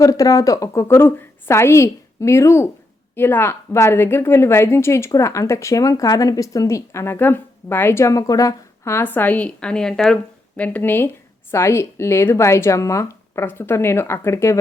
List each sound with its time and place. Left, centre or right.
0.0 s a woman's voice: left
9.0 s a woman's voice: left
10.6 s a woman's voice: left